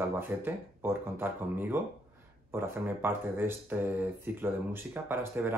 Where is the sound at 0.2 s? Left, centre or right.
Centre.